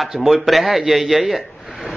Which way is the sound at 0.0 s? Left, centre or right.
Centre.